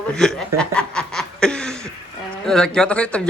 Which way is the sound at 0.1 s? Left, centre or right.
Centre.